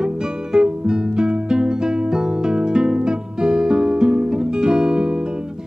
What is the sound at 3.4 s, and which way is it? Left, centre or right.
Guitar, centre.